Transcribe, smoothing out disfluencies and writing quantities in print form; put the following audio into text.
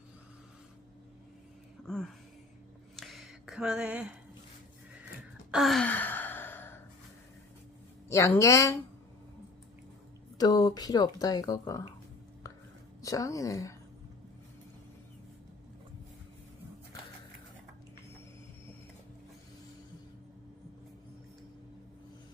그만해. 아. 양갱? 또 필요 없다 이거가. 짱이네.